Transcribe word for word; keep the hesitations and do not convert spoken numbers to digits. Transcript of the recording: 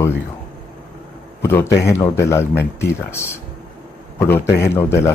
Odio. Protégenos de las mentiras. Protégenos de las